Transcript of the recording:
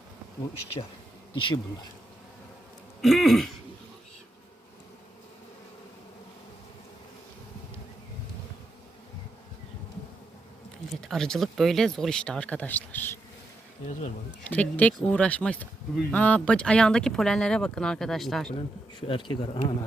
O işçi arı. Dişi bunlar. Evet, arıcılık böyle zor işte arkadaşlar. Beyaz var bak. Tek tek uğraşma. Aa, ayağındaki polenlere bakın arkadaşlar. Şu erkek arı. Aha, ana.